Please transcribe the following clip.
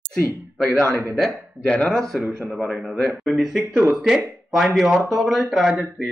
C. അപ്പൊ ഇതാണ് ഇതിന്റെ ജനറൽ സൊല്യൂഷൻ എന്ന് പറയുന്നത്. 26th question, find the orthogonal trajectory.